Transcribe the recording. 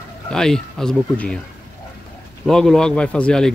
Tá aí as bocudinhas. Logo, logo vai fazer a alegria.